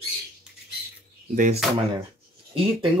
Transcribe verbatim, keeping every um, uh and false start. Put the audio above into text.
De esta manera. Y tengo